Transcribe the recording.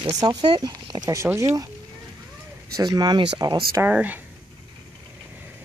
This outfit, like I showed you. It says Mommy's All-Star.